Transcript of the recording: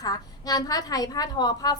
งานผ้าไทยผ้าทอผ้า